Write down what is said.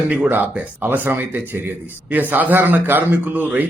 అన్ని కూడా ఆపేస్తారు. అవసరమైతే చర్య తీస్తారు. ఇక సాధారణ కార్మికులు,